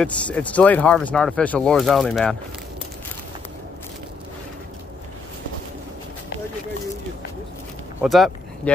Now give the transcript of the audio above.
It's delayed harvest and artificial lures only, man. What's up? Yeah.